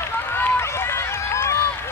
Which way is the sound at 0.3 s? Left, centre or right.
Left.